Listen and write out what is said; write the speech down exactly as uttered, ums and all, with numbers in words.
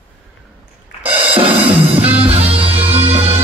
(no speech)